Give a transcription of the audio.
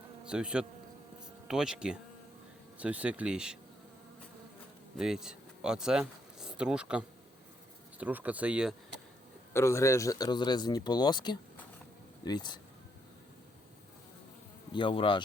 Це все точки, це все кліщ. Дивіться, оце стружка. Стружка — це є розрезані полоски. Дивіться. Я вражений.